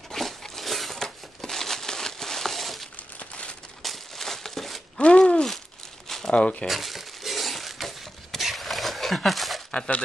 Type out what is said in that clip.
Oh, okay. I thought